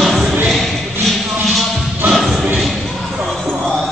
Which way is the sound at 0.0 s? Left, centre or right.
Centre.